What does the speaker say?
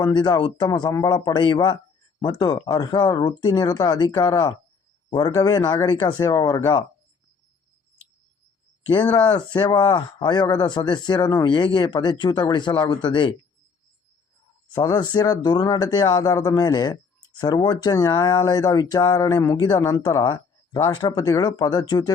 ಹೊಂದಿದ, ಉತ್ತಮ ಸಂಬಳ ಪಡೆಯುವ ಮತ್ತು ಅರ್ಹ ವೃತ್ತಿನಿರತ ಅಧಿಕಾರಿ ವರ್ಗವೇ ನಾಗರಿಕ ಸೇವಾ ವರ್ಗ. ಕೇಂದ್ರ ಸೇವಾ ಆಯೋಗದ ಸದಸ್ಯರನ್ನು ಹೇಗೆ ಪದಚ್ಯುತಗೊಳಿಸಲಾಗುತ್ತದೆ? ಸದಸ್ಯರ ದುರ್ನಡತೆಯ ಆಧಾರದ ಮೇಲೆ ಸರ್ವೋಚ್ಚ ನ್ಯಾಯಾಲಯದ ವಿಚಾರಣೆ ಮುಗಿದ ನಂತರ ರಾಷ್ಟ್ರಪತಿಗಳು ಪದಚ್ಯುತಿ.